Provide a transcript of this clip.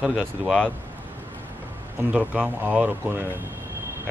गे आशीर्वाद ओन्दरकम और अक्कुन।